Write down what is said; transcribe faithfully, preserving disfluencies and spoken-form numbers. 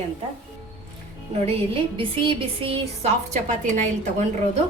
ಅಂತ. ನೋಡಿ, ಇಲ್ಲಿ ಬಿಸಿ ಬಿಸಿ ಸಾಫ್ಟ್ ಚಪಾತಿನ ಇಲ್ಲಿ ತಗೊಂಡಿರೋದು.